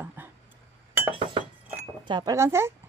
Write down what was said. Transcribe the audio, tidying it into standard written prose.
자, 빨간색.